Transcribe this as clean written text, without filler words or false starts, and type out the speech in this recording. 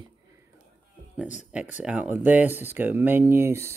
Let's exit out of this. Let's go menu,